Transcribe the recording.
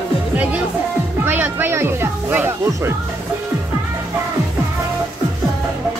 Родился? Твое, твое, Юля, твое. Да, кушай.